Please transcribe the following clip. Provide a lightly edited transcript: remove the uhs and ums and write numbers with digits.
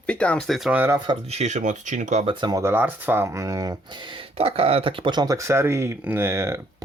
Witam, z tej strony Rafał w dzisiejszym odcinku ABC Modelarstwa. Taki początek serii.